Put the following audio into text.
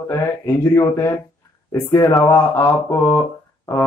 होते हैं, इंजरी होते हैं। इसके अलावा आप